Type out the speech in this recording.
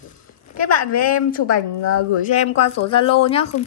Kết bạn với em chụp ảnh gửi cho em qua số Zalo nhá.